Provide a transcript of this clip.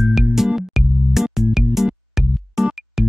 (no speech)